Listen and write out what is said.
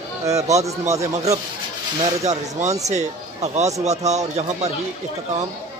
बाद नमाज मगरिब महरजा रिजवान से आगाज़ हुआ था और यहाँ पर ही इख्तिताम।